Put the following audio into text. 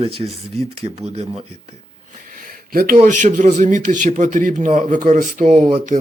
Дивлячись, звідки будемо йти. Для того, щоб зрозуміти, чи потрібно використовувати